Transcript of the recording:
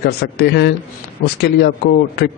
कर सकते हैं। उसके लिए आपको ट्रिप।